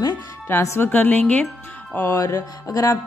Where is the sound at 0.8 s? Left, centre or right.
Left.